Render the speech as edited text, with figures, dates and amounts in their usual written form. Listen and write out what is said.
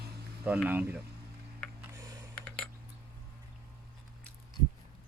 ตอนหนังพี่น้อง